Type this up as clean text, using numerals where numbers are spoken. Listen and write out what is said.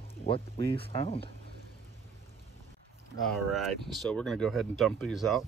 What we found. All right, so we're gonna go ahead and dump these out.